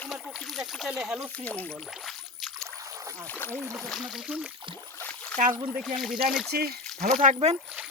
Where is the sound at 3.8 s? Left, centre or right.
Centre.